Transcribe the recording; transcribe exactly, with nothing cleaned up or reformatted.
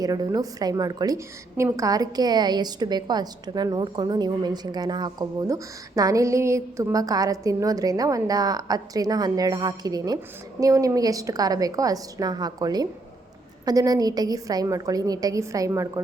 ಎರಡೂ ಫ್ರೈ ಮಾಡ್ಕೊಳ್ಳಿ. ನಿಮ್ಮ ಖಾರಕ್ಕೆ ಎಷ್ಟು ಬೇಕೋ ಅಷ್ಟನ್ನು ನೋಡಿಕೊಂಡು ನೀವು ಮೆಣಸಿನ್ಕಾಯಿನ ಹಾಕ್ಕೋಬೋದು. ನಾನಿಲ್ಲಿ ತುಂಬ ಖಾರ ತಿನ್ನೋದ್ರಿಂದ ಒಂದು ಹತ್ತರಿಂದ ಹನ್ನೆರಡು ಹಾಕಿದ್ದೀನಿ. ನೀವು ನಿಮಗೆ ಎಷ್ಟು ಖಾರ ಬೇಕೋ ಅಷ್ಟನ್ನ ಹಾಕ್ಕೊಳ್ಳಿ. ಅದನ್ನು ನೀಟಾಗಿ ಫ್ರೈ ಮಾಡ್ಕೊಳ್ಳಿ. ನೀಟಾಗಿ ಫ್ರೈ ಮಾಡ್ಕೊಂಡು.